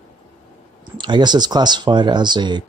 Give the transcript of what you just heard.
I guess it's classified as a